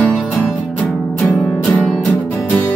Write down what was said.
(no speech)